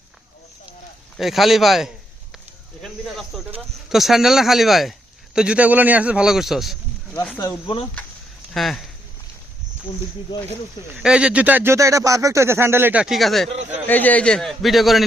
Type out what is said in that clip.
এই খালি পায়ে তো স্যান্ডেল না খালি পায়ে তো জুতাগুলো নিয়ে আসতে ভালো করছস। রাস্তায় উঠবো না? হ্যাঁ, এই যে জুতা, জুতা এটা পারফেক্ট হয়েছে, স্যান্ডেল এটা ঠিক আছে। এই যে ভিডিও করে।